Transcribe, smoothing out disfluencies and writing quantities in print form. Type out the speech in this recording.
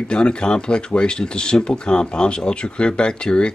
Down a complex waste into simple compounds. UltraClear bacteria